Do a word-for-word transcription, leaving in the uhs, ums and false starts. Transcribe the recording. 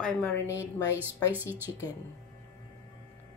I marinate my spicy chicken.